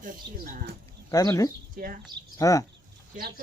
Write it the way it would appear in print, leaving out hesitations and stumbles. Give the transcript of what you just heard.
करते ना. काय म्हणली? चहा. हा. चहा.